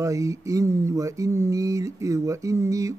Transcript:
وإني.